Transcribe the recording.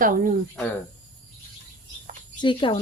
91 เออ 49